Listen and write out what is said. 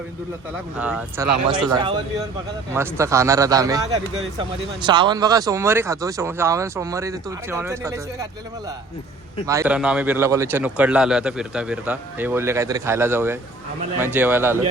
हा, चला, मस्त जा, मस्त खाणार आता आम्ही. श्रावण बघा, सोमवारी खातो. श्रावण सोमवारी तू नॉनव्हेज खातो. मित्रांनो, आम्ही बिर्ला कॉलेजच्या नुक्कडला आलो आता फिरता फिरता. हे बोलले काहीतरी खायला जाऊया, मग जेवायला आलो.